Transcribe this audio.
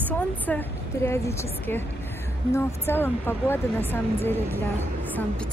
Солнце периодически, но в целом погода на самом деле для Санкт-Петербурга.